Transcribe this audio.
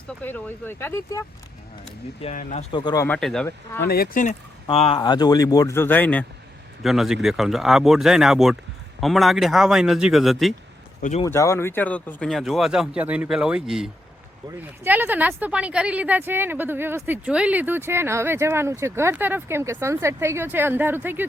તો કર્યો હોય તો આદિત્ય. હા, ત્યાં નાસ્તો કરવા માટે જ આવે. અને એક છે ને, આ જો ઓલી બોટ જો જાય ને, જો નજીક દેખાડું, જો આ બોટ જાય ને, આ બોટ હમણાં આગળ હા વાય નજીક જ હતી. હજુ હું જવાનું વિચારતો હતો કે અહીંયા જોવા જાઉં ત્યાં તો એની પહેલા હોઈ ગઈ. ચાલો, તો નાસ્તો પાણી કરી લીધા છે ને બધું વ્યવસ્થિત જોઈ લીધું છે અને હવે જવાનું છે ઘર તરફ, કેમ કે સનસેટ થઈ ગયો છે, અંધારું થઈ ગયું.